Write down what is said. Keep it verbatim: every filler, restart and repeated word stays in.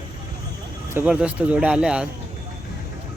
जबरदस्त जोड्या आल्या आज.